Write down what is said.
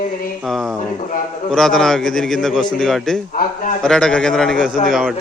పురాతన దీని కిందకు వస్తుంది కాబట్టి, పర్యాటక కేంద్రానికి వస్తుంది కాబట్టి.